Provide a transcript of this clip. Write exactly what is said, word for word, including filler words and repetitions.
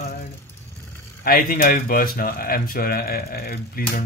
I think I will burst now. I'm sure. I, I, I please don't.